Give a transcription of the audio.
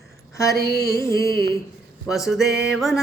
Hari Vasudeva.